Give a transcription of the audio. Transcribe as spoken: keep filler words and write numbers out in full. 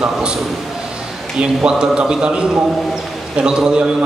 Posible. Y en cuanto al capitalismo, el otro día vi un